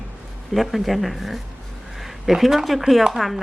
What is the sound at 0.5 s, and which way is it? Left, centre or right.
Speech, centre.